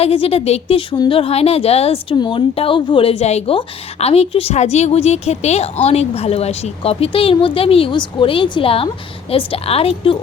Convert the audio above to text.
লাগে যেটা দেখতে সুন্দর হয় না, জাস্ট মনটাও ভরে যায় গো। আমি একটু সাজিয়ে গুজিয়ে খেতে অনেক ভালোবাসি। কফি তো এর মধ্যে আমি ইউজ করেইছিলাম, জাস্ট আর একটু।